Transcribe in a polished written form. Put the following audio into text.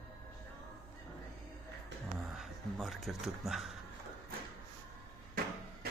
Маркер тут на.